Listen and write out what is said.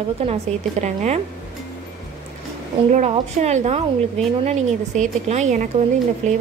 அளவுக்கு நான் சேர்த்துக்கிறேங்க. உங்களோட ஆப்ஷனல் தான், உங்களுக்கு வேணும்னா நீங்கள் இதை சேர்த்துக்கலாம். எனக்கு வந்து இந்த ஃப்ளேவர்.